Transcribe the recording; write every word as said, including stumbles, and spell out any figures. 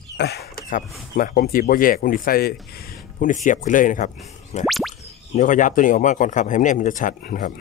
อ่ะครับมาผมสีโบแยกผมสิใส่ ผมสิเสียบขึ้นเลยนะครับนะ เดี๋ยวขยับตัวนี้ออกมาก่อนครับให้มันแน่มันจะชัดนะครับ